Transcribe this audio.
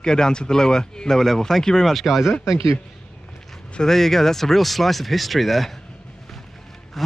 Go down to the lower level. Thank you very much, guys. Eh? Thank you. So there you go. That's a real slice of history there.